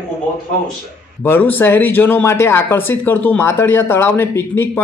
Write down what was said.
ઊભો થયો છે. ભરૂચ શહેરીજનો માટે આકર્ષિત કરતું માતરિયા તળાવને પિકનિક.